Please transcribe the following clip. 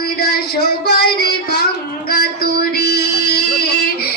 সবাই রে ভাঙ্গা তরি।